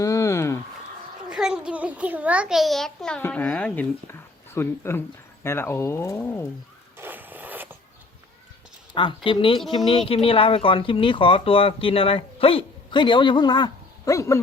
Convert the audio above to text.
ม คนกินถือว่าเกยหน่อย กินคุณไงล่ะโอ้ อ่ะคลิปนี้ลาไปก่อนคลิปนี้ขอตัวกินอะไรเฮ้ยเฮ้ยเดี๋ยวอย่าเพิ่งลาเฮ้ยมัน